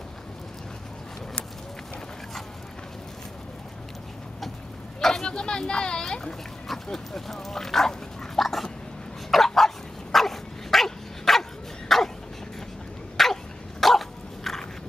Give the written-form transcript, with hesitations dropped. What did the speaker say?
Mira, no coman nada, ¿eh?